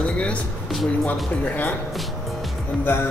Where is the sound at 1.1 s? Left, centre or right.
Left.